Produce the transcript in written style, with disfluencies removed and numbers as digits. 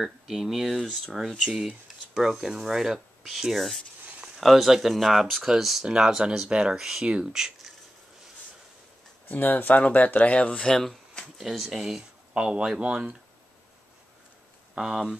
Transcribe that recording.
Game used, Marucci. It's broken right up here. I always like the knobs because the knobs on his bat are huge. And then the final bat that I have of him is a all-white one.